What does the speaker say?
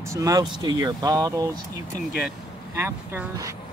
Most of your bottles you can get after.